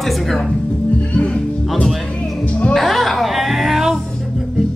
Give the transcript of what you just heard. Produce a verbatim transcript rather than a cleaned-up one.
Autism girl. On the way. Ow! Ow!